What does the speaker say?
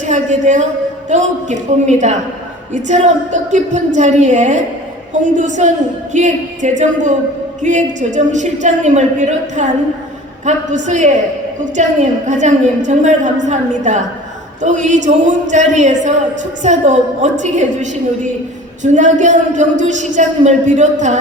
하게 되어 더욱 기쁩니다. 이처럼 뜻깊은 자리에 홍두선 기획재정부 기획조정실장님을 비롯한 각 부서의 국장님, 과장님 정말 감사합니다. 또 이 좋은 자리에서 축사도 멋지게 해주신 우리 주낙영 경주시장님을 비롯한